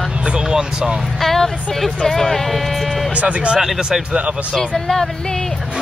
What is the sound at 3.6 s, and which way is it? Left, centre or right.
Music, centre.